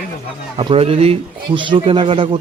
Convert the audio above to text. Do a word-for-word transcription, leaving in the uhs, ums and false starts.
আপনারা যদি খুচরো কেনাকাটা করতে।